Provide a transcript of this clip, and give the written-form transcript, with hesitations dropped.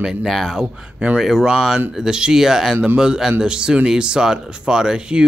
Now, remember, Iran, the Shia and the Sunnis fought a huge